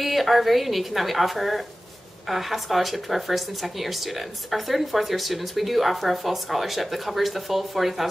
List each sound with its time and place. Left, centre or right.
0.0 s speech: centre